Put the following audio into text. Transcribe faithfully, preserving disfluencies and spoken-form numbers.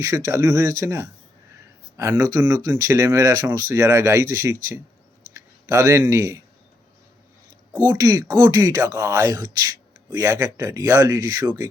Show চালু হয়েছে না, আর নতুন নতুন ছেলেমেয়েরা সমস্ত যারা গাইতে শিখছে তাদের নিয়ে কোটি কোটি টাকা আয় হচ্ছে ওই এক একটা রিয়ালিটি শোকে।